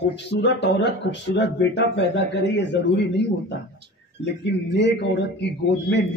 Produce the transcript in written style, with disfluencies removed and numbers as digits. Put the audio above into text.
खूबसूरत औरत खूबसूरत बेटा पैदा करे ये जरूरी नहीं होता, लेकिन नेक औरत की गोद में।